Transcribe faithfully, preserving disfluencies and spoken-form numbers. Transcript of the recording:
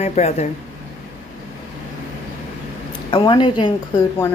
My brother. I wanted to include one.